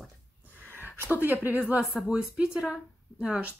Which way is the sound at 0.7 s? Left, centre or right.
Right.